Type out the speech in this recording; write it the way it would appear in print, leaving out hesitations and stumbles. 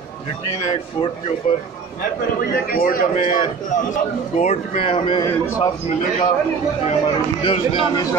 यकीन है कोर्ट के ऊपर, कोर्ट में हमें इंसाफ मिलेगा। हमारे लीडर्स ने हमेशा।